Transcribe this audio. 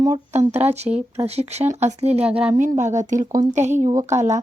Remote तंत्राचे प्रशिक्षण असलेल्या ग्रामीण भागातील कोणत्याही युवकाला.